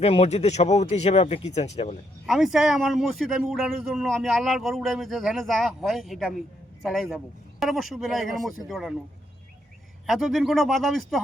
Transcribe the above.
আপনি মসজিদের সভাপতি হিসেবে আপনি কি চান সেটা বলেন। আমি চাই আমার মসজিদ আমি উড়ানোর জন্য, আমি আল্লাহর ঘর উড়াই যেখানে যা হয় সেটা আমি চালাই যাবো। 13 বছর ধরে এখানে মসজিদ উড়ানো, এতদিন কোনো বাধা বিস্ত।